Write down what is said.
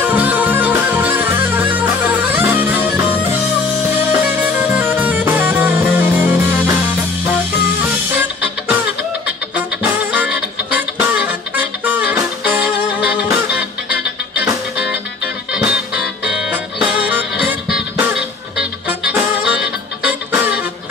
(no speech)